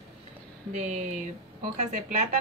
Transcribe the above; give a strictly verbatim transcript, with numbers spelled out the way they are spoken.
De hojas de plátano.